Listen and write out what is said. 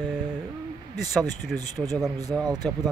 Biz çalıştırıyoruz işte hocalarımızla altyapıdan.